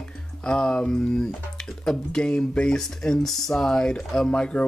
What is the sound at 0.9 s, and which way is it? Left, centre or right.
Speech, centre.